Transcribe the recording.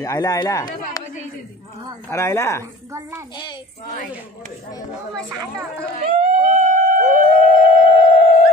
ଆଇଲା, ଆଇଲା, ଆରେ ଆଇଲା।